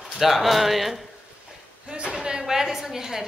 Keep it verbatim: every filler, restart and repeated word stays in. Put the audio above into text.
Down. Oh, yeah. Who's gonna wear this on your head?